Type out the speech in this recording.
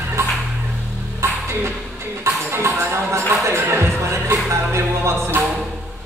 Kislányom, hát már te is bemész majd egy 2-3 év múlva maximum.